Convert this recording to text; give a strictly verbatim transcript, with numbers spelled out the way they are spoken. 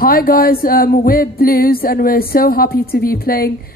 Hi guys, um, we're Blues and we're so happy to be playing.